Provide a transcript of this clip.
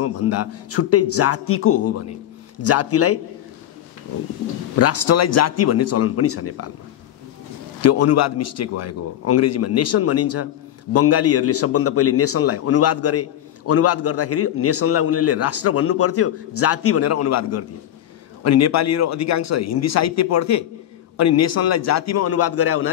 भन्दा छुट्टै जातिको हो भने जातिलाई, राष्ट्रलाई जाति भन्ने चलन पनि छ नेपालमा। त्यो अनुवाद मिस्टेक भएको हो। अङ्ग्रेजीमा नेसन भनिन्छ। बङ्गालीहरूले सबभन्दा पहिले नेसनलाई अनुवाद गरे। अनुवाद गर्दाखेरि नेसनलाई उनीहरूले राष्ट्र भन्नु पर्थ्यो, जाति भनेर अनुवाद गरिदिए। अनि नेपालीहरू अधिकांश हिन्दी साहित्य पढ्थे, अनि नेसनलाई जातिमा अनुवाद गरे हुनाले।